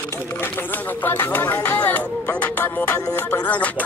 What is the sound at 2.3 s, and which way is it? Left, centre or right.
Speech, left.